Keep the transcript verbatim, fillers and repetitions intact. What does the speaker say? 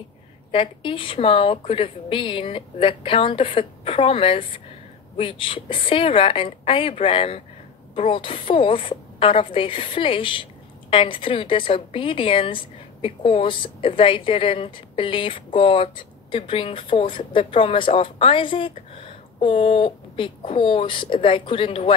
That Ishmael could have been the counterfeit promise which Sarah and Abraham brought forth out of their flesh and through disobedience, because they didn't believe God to bring forth the promise of Isaac, or because they couldn't wait.